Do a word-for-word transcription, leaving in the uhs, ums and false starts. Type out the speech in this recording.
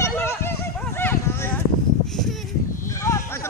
Weiter.